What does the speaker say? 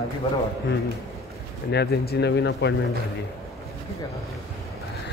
बरं वाटतं. आणि आज यांची नवीन अपॉइंटमेंट झाली.